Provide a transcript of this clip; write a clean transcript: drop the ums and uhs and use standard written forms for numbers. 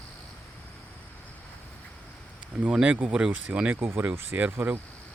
আমি অনেক উপরে উঠছি, অনেক উপরে উঠছি, এরপরেও।